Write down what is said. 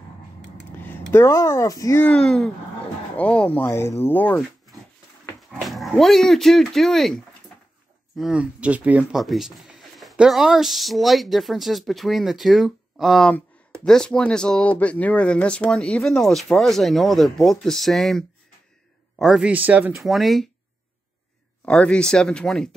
There are a few... Oh my lord. What are you two doing? Just being puppies. There are slight differences between the two. This one is a little bit newer than this one, even though as far as I know, they're both the same RV720, RV720.